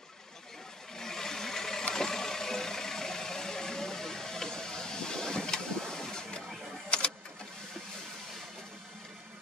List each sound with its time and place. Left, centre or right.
0.9 s vehicle: centre